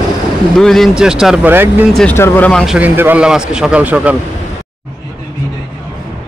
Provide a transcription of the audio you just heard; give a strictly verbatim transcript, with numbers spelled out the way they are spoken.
দুই দিন চেষ্টার পর, একদিন চেষ্টার পরে মাংস কিনতে পারলাম আজকে সকাল সকাল।